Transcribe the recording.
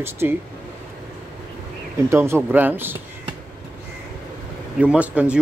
60 in terms of grams you must consume.